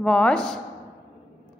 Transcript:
Wash.